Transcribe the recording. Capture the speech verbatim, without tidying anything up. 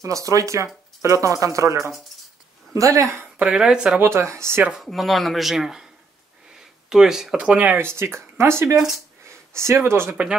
В настройки полетного контроллера. Далее проверяется работа серв в мануальном режиме. То есть отклоняю стик на себя, сервы должны подняться.